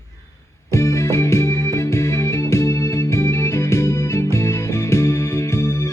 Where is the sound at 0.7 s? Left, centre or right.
Left.